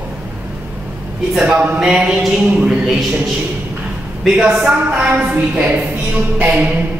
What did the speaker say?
It's about managing relationship. Because sometimes we can feel tense.